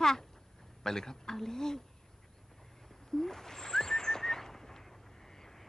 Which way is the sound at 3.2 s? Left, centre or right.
Centre.